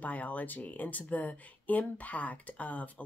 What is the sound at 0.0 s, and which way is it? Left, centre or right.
Speech, left.